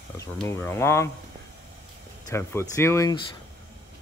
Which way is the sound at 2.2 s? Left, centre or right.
Centre.